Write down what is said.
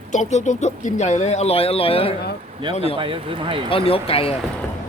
จบจบจบจบกินใหญ่เลยอร่อยอร่อย เดี๋ยวกลับไปก็ซื้อมาให้ ข้าวเหนียวไก่อะ